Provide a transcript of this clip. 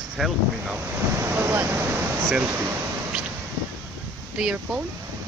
Help me now. For what? Selfie. To your phone?